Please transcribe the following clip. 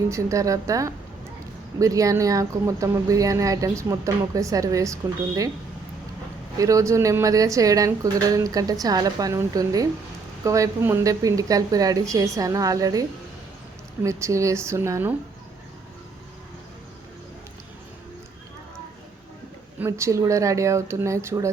తర్వాత బిర్యానీ ఆకు మొత్తం, బిర్యానీ ఐటమ్స్ మొత్తం ఒకేసారి వేసుకుంటుంది. ఈరోజు నెమ్మదిగా చేయడానికి కుదరదు, ఎందుకంటే చాలా పని ఉంటుంది. ఒకవైపు ముందే పిండి కలిపి రెడీ చేశాను ఆల్రెడీ. మిర్చి వేస్తున్నాను. మిర్చీలు కూడా రెడీ అవుతున్నాయి చూడ.